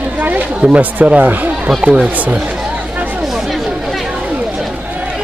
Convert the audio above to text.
И мастера покоятся.